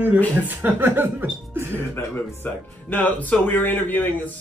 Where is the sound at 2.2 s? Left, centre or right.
Left.